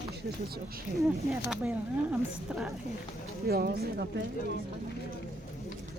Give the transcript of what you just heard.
Das ist auch schön. Mirabelle, Amstra. Ja, Mirabelle.